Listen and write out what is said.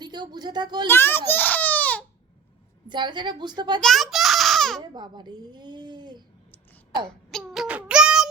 কেউ বুঝে থাকো লিখে দাও। যারা যারা বুঝতে পারছো, ওরে বাবা রে।